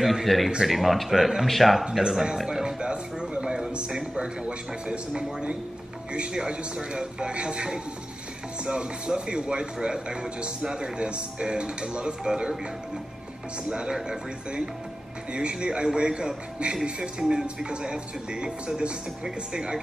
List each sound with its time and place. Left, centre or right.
0.0 s a man's voice: centre
2.3 s music: centre
2.8 s music: right
3.9 s speech: centre
13.7 s speech: right
15.3 s speech: right